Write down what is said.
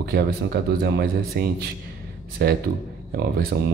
Porque a versão 14 é a mais recente, certo? É uma versão.